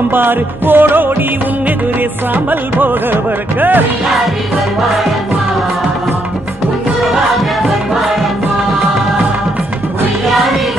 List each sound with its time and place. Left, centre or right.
0.1 s music: right
2.3 s music: right